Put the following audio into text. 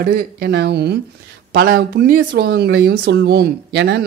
எனவும் பல புண்ணிய ஸ்லோகங்களையும் சொல்வோம் என.